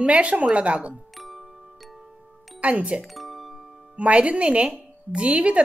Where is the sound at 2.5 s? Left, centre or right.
Right.